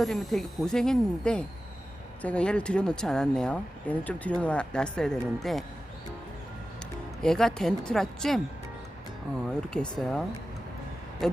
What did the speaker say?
되게 고생했는데 제가 얘를 들여놓지 않았네요. 얘는 좀 들여놨어야 되는데 얘가 덴트라 잼 이렇게 했어요.